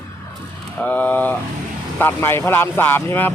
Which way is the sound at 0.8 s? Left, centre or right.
Left.